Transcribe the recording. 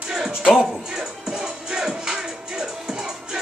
Stomp him.